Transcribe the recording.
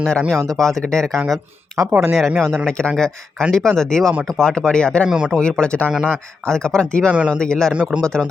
ரம்யா வந்து பார்த்துக்கிட்டே இருக்காங்க. அப்போ உடனே ரம்யா வந்து நினைக்கிறாங்க, கண்டிப்பாக அந்த தீபா மட்டும் பாட்டு பாடி அபிராமி மட்டும் உயிர் பழைச்சிட்டாங்கன்னா அதுக்கப்புறம் தீபா மேலே வந்து எல்லாருமே குடும்பத்தில் வந்து.